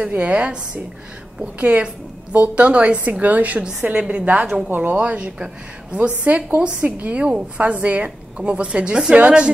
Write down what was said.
Viesse, porque, voltando a esse gancho de celebridade oncológica, você conseguiu fazer, como você disse antes.